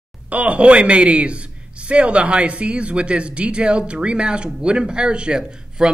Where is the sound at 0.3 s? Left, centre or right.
Right.